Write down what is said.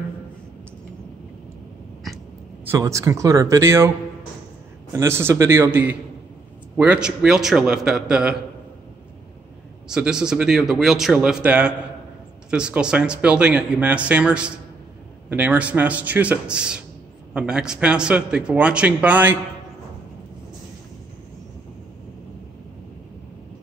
So let's conclude our video. And this is a video of the wheelchair lift at the... So this is a video of the wheelchair lift at the Physical Science Building at UMass Amherst in Amherst, Massachusetts. I'm Max Passa. Thank you for watching. Bye.